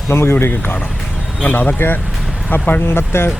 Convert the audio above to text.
നമുക്കിവിടേക്ക് കാണാം. കണ്ടോ, അതൊക്കെ ആ പണ്ടത്തെ